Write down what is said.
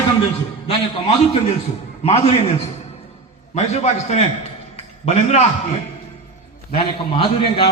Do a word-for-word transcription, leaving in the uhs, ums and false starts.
తెలుసు, దాని యొక్క మాధుర్యం తెలుసు, మాధుర్యం తెలుసు. మైసూర్ పాకిస్తానే బలేంద్ర, దాని యొక్క మాధుర్యం.